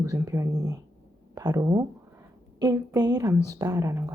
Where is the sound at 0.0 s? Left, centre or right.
Centre.